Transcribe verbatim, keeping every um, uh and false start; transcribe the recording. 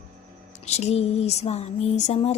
Shri Swami Samarth.